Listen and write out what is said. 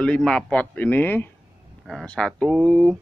5 pot ini. Nah, satu,